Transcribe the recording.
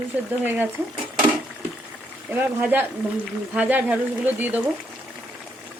সেদ্ধ হয়ে গেছে। এবার ভাজা ভাজা ঢ্যাঁড়সগুলো দিয়ে দেবো।